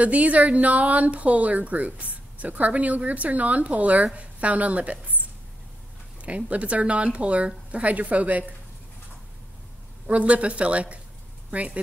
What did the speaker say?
So these are nonpolar groups. So carbonyl groups are nonpolar, found on lipids. Okay, lipids are nonpolar, they're hydrophobic or lipophilic, right?